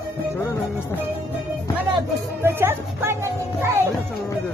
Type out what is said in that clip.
Mana pues,